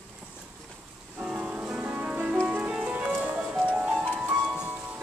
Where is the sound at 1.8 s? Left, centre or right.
Right.